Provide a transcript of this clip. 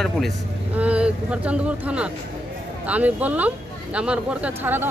Police Harchandrapur থানার। তা আমি বললাম আমার বরকে ছাড়া দাও।